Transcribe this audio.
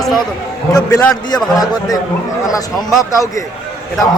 কেউ ব্লাড দিয়ে ভাড়া করতে আনা সম্ভব কাউকে? এটা।